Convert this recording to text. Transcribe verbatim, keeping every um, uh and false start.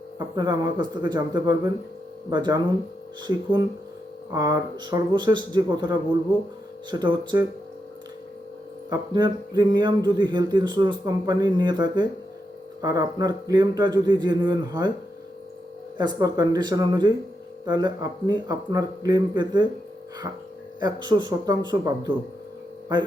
আপনারা আমার কাছ থেকে জানতে পারবেন বা জানুন, শিখুন। আর সর্বশেষ যে কথাটা বলবো সেটা হচ্ছে, আপনার প্রিমিয়াম যদি health insurance company নিয়ে থাকে আর আপনার ক্লেমটা যদি জেনুইন হয় as per condition অনুযায়ী, তাহলে আপনি আপনার ক্লেম পেতে একশো শতাংশ বাধ্য।